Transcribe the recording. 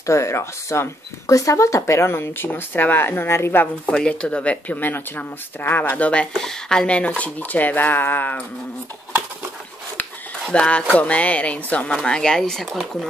Rosso. Questa volta però non ci mostrava, non arrivava un foglietto dove più o meno ce la mostrava, dove almeno ci diceva va com'era, insomma, magari se a qualcuno.